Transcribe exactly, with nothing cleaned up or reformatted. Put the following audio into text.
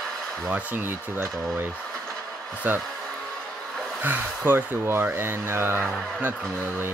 Watching YouTube like always. What's up? Of course you are, and uh, nothing really.